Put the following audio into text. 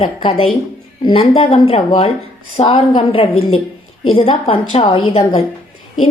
கதை, நந்தகம்ன்ற வாள், சார்ங்கம்ன்ற வில்லு. இதுதான் பஞ்ச ஆயுதங்கள்.